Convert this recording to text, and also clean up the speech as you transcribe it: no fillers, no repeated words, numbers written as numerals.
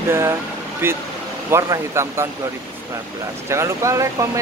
Honda Beat warna hitam tahun 2019. Jangan lupa like, comment,